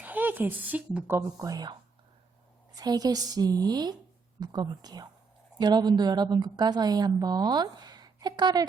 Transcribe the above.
3개씩 묶어볼 거예요. 3개씩 묶어볼게요. 여러분도 여러분 교과서에 한번 색깔을